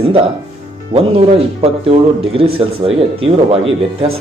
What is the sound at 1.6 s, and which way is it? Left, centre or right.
Speech, right.